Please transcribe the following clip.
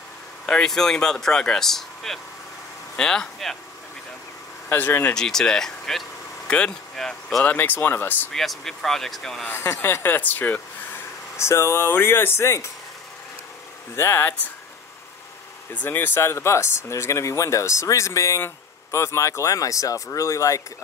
How are you feeling about the progress? Good. Yeah? Yeah, it'll be done. How's your energy today? Good. Good? Yeah. Well, that makes one of us. We got some good projects going on. So. That's true. So, what do you guys think? That is the new side of the bus, and there's going to be windows. The reason being, both Michael and myself really like